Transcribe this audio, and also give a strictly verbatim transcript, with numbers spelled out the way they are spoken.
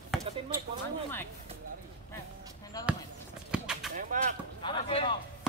Deketin Mike, bolanya Mike. Mike. Main dalam, Mike. Tembak. Sekarang kosong.